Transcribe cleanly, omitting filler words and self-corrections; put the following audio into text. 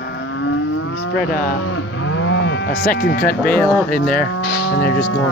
We spread a second cut bale in there, and they're just going.